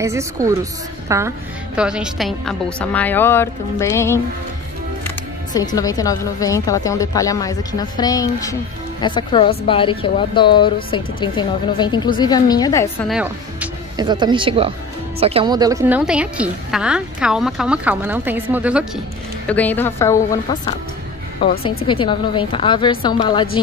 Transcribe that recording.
Escuros, tá? Então a gente tem a bolsa maior também, R$ 199,90, ela tem um detalhe a mais aqui na frente. Essa crossbody que eu adoro, R$ 139,90, inclusive a minha é dessa, né, ó, exatamente igual. Só que é um modelo que não tem aqui, tá? Calma, calma, calma, não tem esse modelo aqui. Eu ganhei do Rafael o ano passado. Ó, R$ 159,90, a versão baladinha.